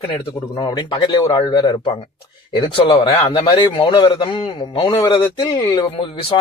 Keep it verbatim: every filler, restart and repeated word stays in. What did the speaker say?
எடுத்து கொடுக்கணும் அப்படின்னு பக்கத்துலயே ஒரு ஆள் வேற இருப்பாங்க. எதுக்கு சொல்ல வரேன், அந்த மாதிரி மௌன விரதம், மௌன விரதத்தில் விஸ்வா.